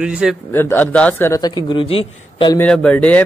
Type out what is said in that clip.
गुरुजी से अरदास कर रहा था कि गुरुजी कल मेरा बर्थडे है।